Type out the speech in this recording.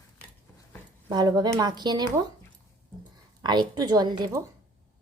ভালোভাবে মাখিয়ে নেব আর একটু জল দেব।